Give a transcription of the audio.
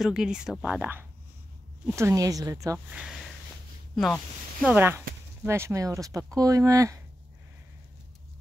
2 listopada. To nieźle, co? No, dobra. Weźmy ją, rozpakujmy.